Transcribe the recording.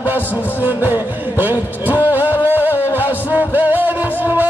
বাসিস নে, একটু ভালোবাসতে।